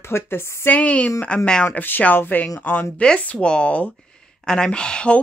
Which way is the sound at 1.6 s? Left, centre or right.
Left.